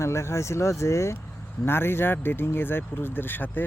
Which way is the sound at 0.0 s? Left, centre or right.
Left.